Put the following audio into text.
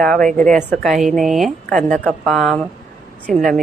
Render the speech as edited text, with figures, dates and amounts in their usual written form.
वगैरे असं काही नाही आहे. कांदा कप्पा, शिमला.